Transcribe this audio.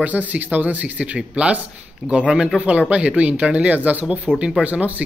6063 plus গভৰ্ণমেণ্টৰ ফালৰ পৰা সেইটো ইণ্টাৰনেলি এডজাষ্ট হ'ব 14% অফ।